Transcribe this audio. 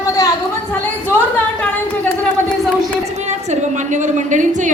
मध्ये आगमन झाले. जोरदार टाळ्यांच्या गजरामध्ये संशय वेळात सर्व मान्यवर मंडळींचं.